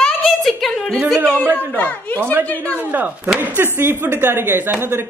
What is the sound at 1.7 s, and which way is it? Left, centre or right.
Speech, centre.